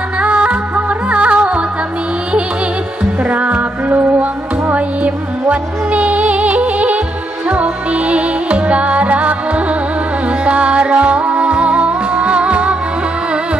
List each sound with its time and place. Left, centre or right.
0.2 s music: right
3.3 s music: right